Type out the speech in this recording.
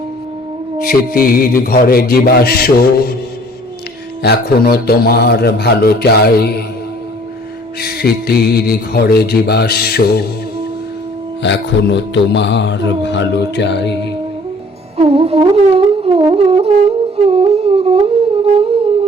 স্মৃতির ঘরে জীবাশ্ম এখনো তোমার ভালো চাই। স্মৃতির ঘরে জীবাশ্ম এখনো তোমার ভালো চাই।